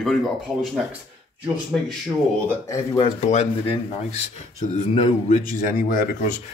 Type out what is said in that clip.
You've only got to polish next. Just make sure that everywhere's blended in nice so there's no ridges anywhere, because